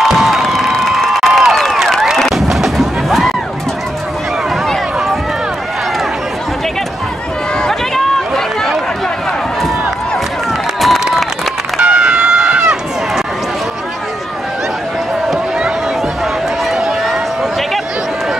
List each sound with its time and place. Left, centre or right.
0.0 s crowd: centre
7.6 s run: centre
11.8 s run: centre
16.7 s run: centre